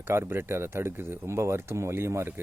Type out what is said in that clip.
Corporate அதை தடுக்குது. ரொம்ப வருத்தமும் வலியுமாக இருக்குது.